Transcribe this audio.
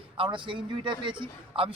আমরা সেই ইঞ্জুরিটা পেয়েছি। আমি।